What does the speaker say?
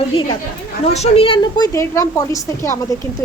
দিয়ে 999 1.5 গ্রাম পলিশ থেকে আমাদের কিন্তু।